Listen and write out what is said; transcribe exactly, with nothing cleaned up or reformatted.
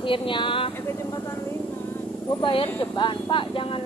Akhirnya Ke jembatan lima. Gue bayar ceban, Pak, jangan.